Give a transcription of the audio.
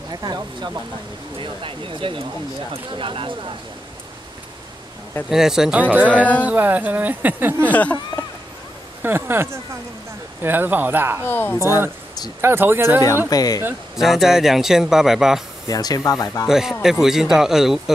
来看，没有戴眼镜的要拉出来。现在身体跑出来。出来，在那边。这放这么大。对，它是放好大。哦。你这他的头应该这2倍，现在在2880。 2880。对，F 已经到25。